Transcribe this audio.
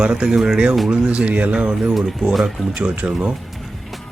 வரத்துக்கு முன்னாடியே உளுந்து செடியெல்லாம் வந்து ஒரு போராக குமிச்சு வச்சுருந்தோம்.